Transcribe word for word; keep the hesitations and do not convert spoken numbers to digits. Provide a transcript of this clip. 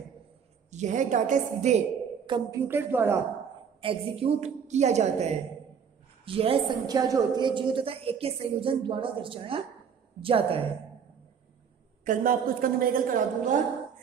यह डाटा सीधे कंप्यूटर द्वारा एग्जीक्यूट किया जाता है। यह संख्या जो होती है जीरो तथा एक के संयोजन द्वारा दर्शाया जाता है। कल मैं आपको इसका न्यूमेरिकल करा दूंगा।